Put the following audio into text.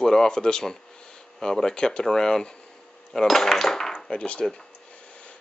Split off of this one, but I kept it around. I don't know why, I just did.